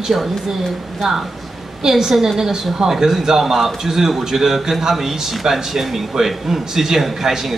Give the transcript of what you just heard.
久，就是你知道变身的那个时候。可是你知道吗？就是我觉得跟他们一起办签名会，是一件很开心的。